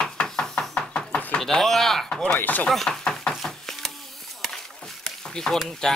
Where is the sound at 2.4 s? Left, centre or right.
Left.